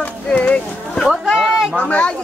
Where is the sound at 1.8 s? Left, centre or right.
Left.